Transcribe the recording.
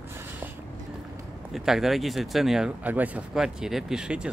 Итак, дорогие зрители, цены я огласил в квартире. Пишите.